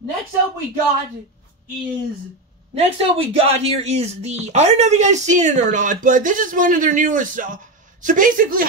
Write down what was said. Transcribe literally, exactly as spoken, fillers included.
Next up we got is... Next up we got here is the... I don't know if you guys seen it or not, but this is one of their newest... Uh, so basically,